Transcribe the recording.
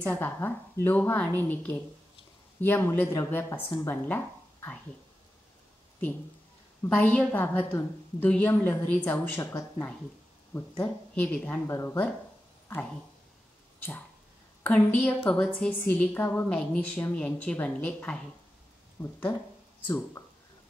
गाभा लोह आणि निकेल या मूलद्रव्यापासून बनला आहे. 3. बाह्य गाभातून दुय्यम लहरी जाऊ शकत नाही. उत्तर, हे विधान बरोबर आहे. 4. खंडीय कवच हे सिलिका व मॅग्नेशियम यांचे बनले आहे. उत्तर चूक.